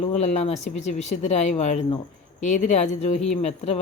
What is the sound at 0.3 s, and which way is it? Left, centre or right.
Speech, left.